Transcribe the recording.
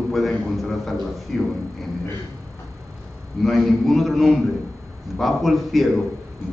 Pueda encontrar salvación en Él. No hay ningún otro nombre bajo el cielo.